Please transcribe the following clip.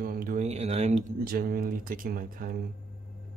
I'm doing, and I'm genuinely taking my time.